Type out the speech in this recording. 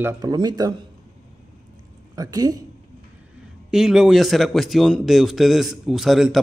La palomita aquí. Y luego ya será cuestión de ustedes usar el